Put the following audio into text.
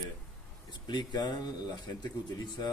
Explican la gente que utiliza.